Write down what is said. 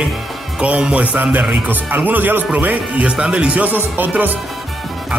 Cómo están de ricos. Algunos ya los probé y están deliciosos, otros.